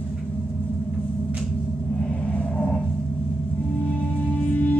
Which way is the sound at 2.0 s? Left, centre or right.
Left.